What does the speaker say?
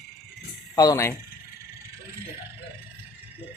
เข้าตรงไหน